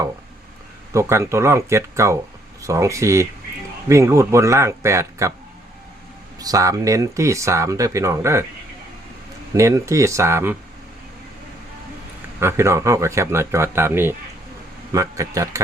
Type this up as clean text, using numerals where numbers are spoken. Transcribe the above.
9 ตัวกันตัวร่อง 7 9 2 4 วิ่งรูดบนล่าง 8 กับ 3 เน้นที่ 3เด้อพี่น้องเด้อ เน้นที่ 3อ่ะพี่น้องเฮาก็แคปหน้าจอตามนี้ มักกระจัด